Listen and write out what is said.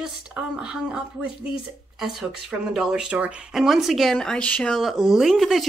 Just hung up with these S-hooks from the dollar store. And once again, I shall link the